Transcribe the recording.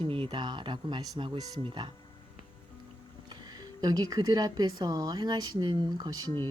것이니이다 라고 말씀하고 있습니다. 여기 그들 앞에서 행하시는 것이니.